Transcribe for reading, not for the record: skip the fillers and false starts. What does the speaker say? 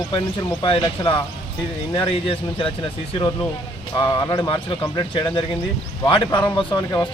30 నుంచి 35 లక్షల ఎన్ఆర్ఈజీఎస్ నుంచి వచ్చిన సీసీ రోడ్లు ఆల్రెడీ మార్చిలో కంప్లీట్ చేయడం జరిగింది. వాటి ప్రారంభోత్సవానికి.